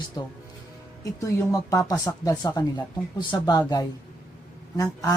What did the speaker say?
Ito yung magpapasakdal sa kanila tungkol sa bagay ng